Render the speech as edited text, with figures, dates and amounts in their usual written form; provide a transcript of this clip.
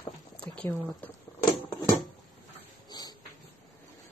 Таким вот.